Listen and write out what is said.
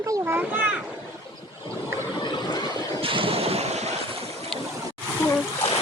Kayo ha? Yan o.